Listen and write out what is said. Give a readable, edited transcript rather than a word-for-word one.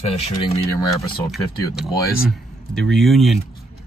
Finished shooting Medium Rare episode 50 with the boys. The reunion.